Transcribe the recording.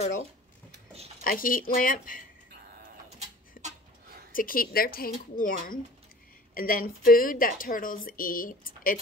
Turtle, a heat lamp to keep their tank warm, and then food that turtles eat.